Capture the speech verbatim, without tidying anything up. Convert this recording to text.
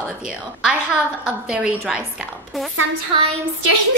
All of you. I have a very dry scalp. Sometimes during